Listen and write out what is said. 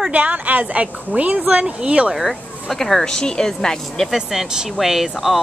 Her down as a Queensland Heeler. Look at her. She is magnificent. She weighs